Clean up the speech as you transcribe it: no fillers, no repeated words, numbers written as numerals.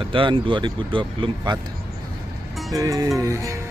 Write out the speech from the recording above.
Ramadan 2024.